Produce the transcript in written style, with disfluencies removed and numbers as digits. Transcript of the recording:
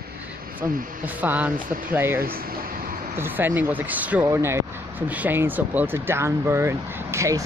From the fans, the players, the defending was extraordinary. From Shane Supple to Dan Byrne, Casey.